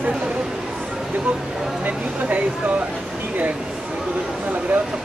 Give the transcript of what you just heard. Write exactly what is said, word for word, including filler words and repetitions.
देखो मेन्यू तो है इसका ठीक है, मेरे को जो जितना लग रहा है।